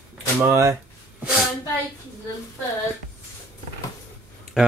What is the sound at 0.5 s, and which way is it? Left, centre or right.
Speech, right.